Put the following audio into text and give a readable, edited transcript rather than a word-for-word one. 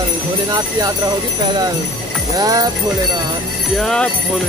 भोलेनाथ की यात्रा होगी पैदल। जय भोलेनाथ, जय भोले।